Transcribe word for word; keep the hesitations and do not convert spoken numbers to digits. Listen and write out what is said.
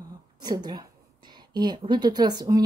Цедра. И в этот раз у меня